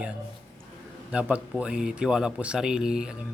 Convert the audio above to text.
Dapat po ay tiwala po sa sarili.